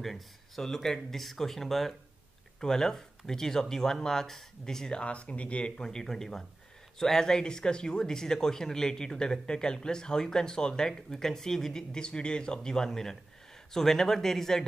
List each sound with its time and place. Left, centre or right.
0.0 s speech: centre
5.0 s speech: left
5.8 s speech: centre